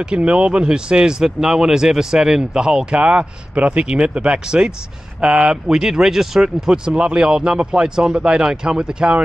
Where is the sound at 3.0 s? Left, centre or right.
Right.